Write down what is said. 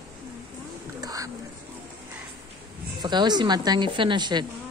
Go up. Fakaoti, Matagi, finish it.